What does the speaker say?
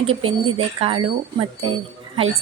ಹಾಗೆ ಬೆಂದಿದೆ ಕಾಳು ಮತ್ತು.